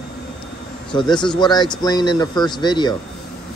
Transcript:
So this is what I explained in the first video.